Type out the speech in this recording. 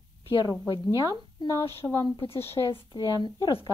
Первого дня нашего путешествия и расскажу.